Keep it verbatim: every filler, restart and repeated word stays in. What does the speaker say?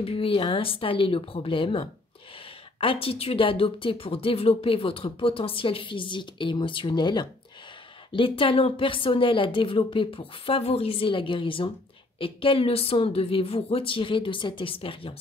À installer le problème, attitude à adopter pour développer votre potentiel physique et émotionnel, les talents personnels à développer pour favoriser la guérison et quelles leçons devez-vous retirer de cette expérience.